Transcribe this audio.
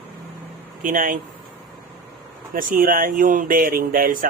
Kinain, nasira yung bearing dahil sa